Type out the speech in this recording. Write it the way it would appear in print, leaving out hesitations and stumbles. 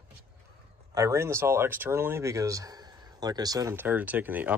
I ran this all externally because, like I said, I'm tired of taking the